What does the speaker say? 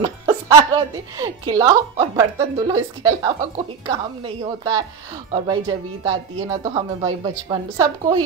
सारा दिन खिलाओ और बर्तन धुलो, इसके अलावा कोई काम नहीं होता है। और भाई जब ईद आती है ना तो हमें भाई बचपन सबको ही।